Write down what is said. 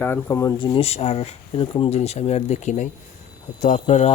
Uncommon জিনিস, আর এরকম জিনিস আমি আর দেখি নাই। তো আপনারা।